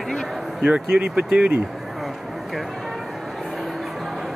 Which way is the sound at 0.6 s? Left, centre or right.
Centre.